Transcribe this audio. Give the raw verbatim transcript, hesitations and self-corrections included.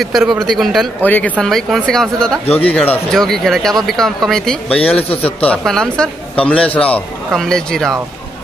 सत्तर रुपये प्रति क्विंटल। और ये किसान भाई कौन से गांव से दादा? जोगी खेड़ा से। जोगी खेड़ा। क्या भाव बिका कमाई थी? बयालीस सौ सत्तर। आपका नाम सर? कमलेश राव। कमलेश जी राव।